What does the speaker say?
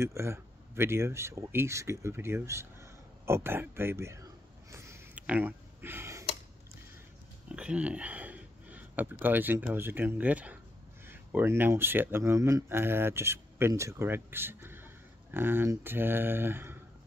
Scooter videos or e-scooter videos are back, baby. Anyway, okay. Hope you guys and girls are doing good. We're in Nailsea at the moment. Just been to Greggs, and